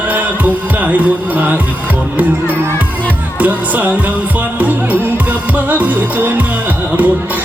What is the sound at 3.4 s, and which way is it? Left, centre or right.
Music, right.